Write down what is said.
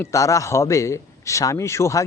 তারা হবে স্বামী সোহাগ।